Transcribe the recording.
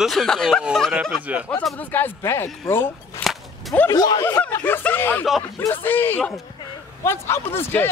Listen, oh, what happens here? What's up with this guy's back, bro? What? You see? You see? What's up with this guy?